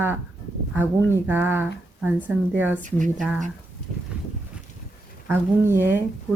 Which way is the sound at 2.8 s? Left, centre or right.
Right.